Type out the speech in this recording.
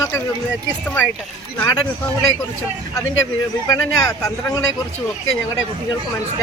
ഒക്കെ വ്യത്യസ്തമായിട്ട് നാടൻ വിഭവങ്ങളെക്കുറിച്ചും അതിന്റെ വിപണന തന്ത്രങ്ങളെക്കുറിച്ചും ഒക്കെ ഞങ്ങളുടെ കുട്ടികൾക്ക് മനസ്സിലായി.